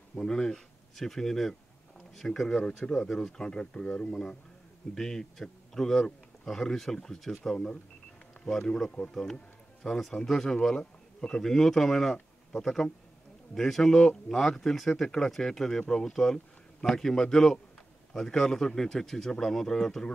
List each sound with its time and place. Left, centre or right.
0.1 s a man's voice: centre